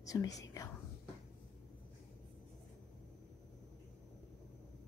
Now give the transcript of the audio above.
Sumisigaw.